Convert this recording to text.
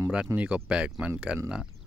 รักนี่ก็แปลกเหมือนกันนะ